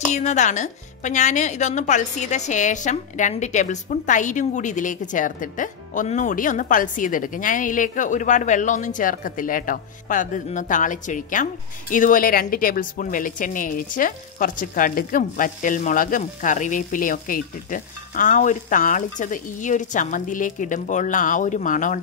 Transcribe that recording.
ചെയ്യുന്നതാണ്. അപ്പം ഞാൻ ഇതൊന്ന് പൾസ് ചെയ്ത ശേഷം 2 ടേബിൾ സ്പൂൺ തൈരും കൂടി ഇതിലേക്ക് ചേർത്തിട്ട് ഒന്നുകൂടി ഒന്ന് പൾസ് ചെയ്തെടുക്കും. ഞാൻ ഇതിലേക്ക് ഒരുപാട് വെള്ളമൊന്നും ചേർക്കത്തില്ല കേട്ടോ. അപ്പം അതൊന്ന് താളിച്ചൊഴിക്കാം. ഇതുപോലെ 2 ടേബിൾ സ്പൂൺ വെളിച്ചെണ്ണ ഒഴിച്ച് കുറച്ച് കടുകും വറ്റൽ മുളകും കറിവേപ്പിലയൊക്കെ ഇട്ടിട്ട് ആ ഒരു താളിച്ചത് ഈ ഒരു ചമ്മന്തിയിലേക്ക് ഇടുമ്പോഴുള്ള ആ ഒരു മണം.